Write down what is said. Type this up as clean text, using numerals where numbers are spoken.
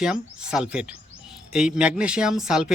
Sulphate. এই magnesium sulphate.